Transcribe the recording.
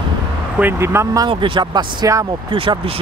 Quindi man mano che ci abbassiamo più ci avviciniamo.